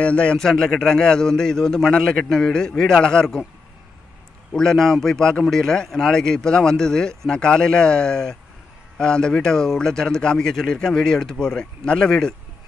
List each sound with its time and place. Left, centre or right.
0.0 s a man's voice: centre
4.6 s a man's voice: centre